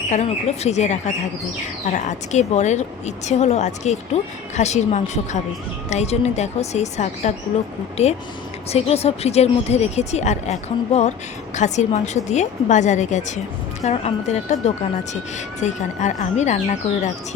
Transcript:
কারণ ওগুলো ফ্রিজে রাখা থাকবে। আর আজকে বরের ইচ্ছে হলো আজকে একটু খাসির মাংস খাবে, তাই জন্য দেখো সেই শাক টাকগুলো কুটে সেগুলো সব ফ্রিজের মধ্যে রেখেছি। আর এখন বর খাসির মাংস দিয়ে বাজারে গেছে, কারণ আমাদের একটা দোকান আছে সেইখানে। আর আমি রান্না করে রাখছি।